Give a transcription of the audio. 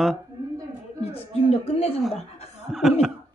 이 집중력 끝내준다.